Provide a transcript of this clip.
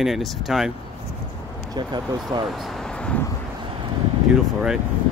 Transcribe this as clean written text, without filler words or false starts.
Finiteness of time. Check out those flowers. Beautiful, right?